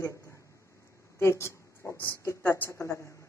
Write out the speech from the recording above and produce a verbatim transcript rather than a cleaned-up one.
देता है। देखिए फ्रेंड्स कितना अच्छा कलर है हमारा।